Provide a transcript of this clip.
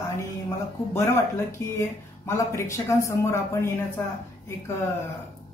आणि मला खूप बरं वाटलं की मला प्रेक्षकांसमोर आपण येण्याचा एक.